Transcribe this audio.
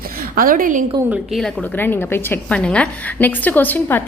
அதோடைய லிங்க்கும் உங்களுக்கு கீழே கொடுக்குறேன், நீங்கள் போய் செக் பண்ணுங்கள். Next question.